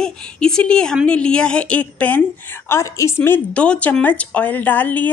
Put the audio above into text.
इसीलिए हमने लिया है एक पैन और इसमें 2 चम्मच ऑयल डाल लिया।